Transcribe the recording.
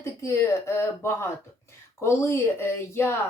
Таки багато. Коли я